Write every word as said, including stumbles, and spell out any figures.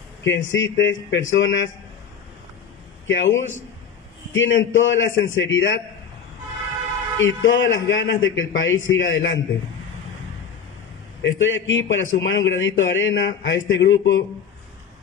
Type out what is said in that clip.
Que existen personas que aún tienen toda la sinceridad y todas las ganas de que el país siga adelante. Estoy aquí para sumar un granito de arena a este grupo.